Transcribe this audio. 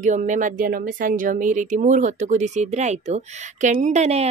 ಒಮ್ಮೆ, ಮಧ್ಯಾಹ್ನ ಒಮ್ಮೆ, ಸಂಜೆ ಒಮ್ಮೆ, ಈ ರೀತಿ 3 ಹೊತ್ತು ಕುದಿಸಿದರೆ ಆಯಿತು. ಕೆಂಡನೆ.